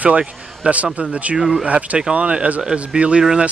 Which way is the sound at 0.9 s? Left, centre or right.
Right.